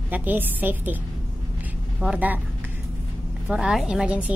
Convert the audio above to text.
That is safety for our emergency.